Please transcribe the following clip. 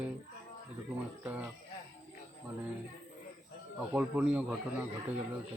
এরকম একটা মানে অকল্পনীয় ঘটনা ঘটে গেল। এটা।